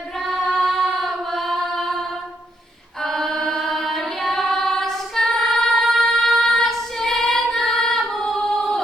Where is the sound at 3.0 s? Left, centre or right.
Centre.